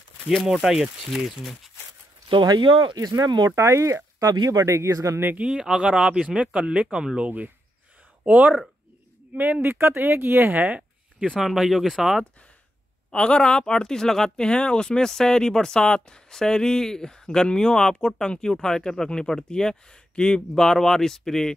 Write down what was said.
ये मोटाई अच्छी है इसमें। तो भाइयों इसमें मोटाई तभी बढ़ेगी इस गन्ने की अगर आप इसमें कल्ले कम लोगे। और मेन दिक्कत एक ये है किसान भाइयों के साथ, अगर आप 38 लगाते हैं उसमें शहरी बरसात, शहरी गर्मियों आपको टंकी उठा कर रखनी पड़ती है कि बार बार स्प्रे।